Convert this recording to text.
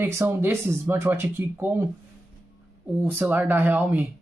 Conexão desse smartwatch aqui com o celular da Realme.